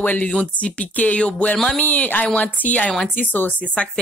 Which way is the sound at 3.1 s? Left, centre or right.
Left.